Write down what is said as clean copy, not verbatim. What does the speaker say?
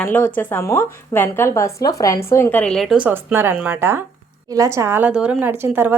వ్యాన్లో వచ్చేసాము. వెనకాల బస్సులో ఫ్రెండ్స్ ఇంకా రిలేటివ్స్ వస్తున్నారనమాట. ఇలా చాలా దూరం నడిచిన తర్వాత.